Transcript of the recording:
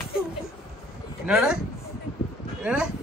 என்னோட? என்னோட?